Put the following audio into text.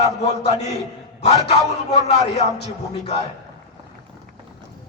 बोलताना भडकावून बोलणार, ही आमची भूमिका आहे.